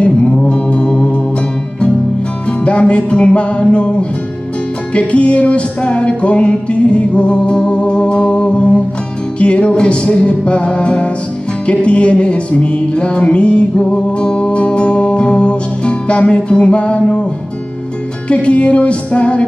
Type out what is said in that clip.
Dame tu mano, que quiero estar contigo. Quiero que sepas que tienes mil amigos. Dame tu mano, que quiero estar.